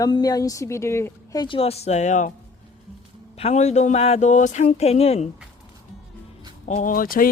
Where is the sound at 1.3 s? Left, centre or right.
Left.